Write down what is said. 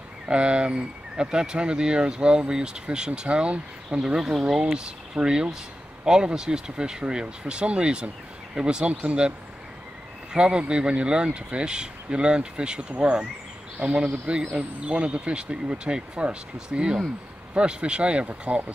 At that time of the year as well, we used to fish in town when the river rose for eels. All of us used to fish for eels. For some reason, it was something that probably when you learn to fish, you learn to fish with the worm. And one of the fish that you would take first was the eel. First fish I ever caught was